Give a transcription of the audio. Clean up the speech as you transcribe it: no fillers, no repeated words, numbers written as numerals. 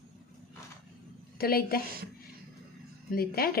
ತುಲೈತೆ ಒಂದಿತ್ತೆ.